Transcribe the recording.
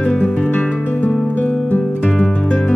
(no speech)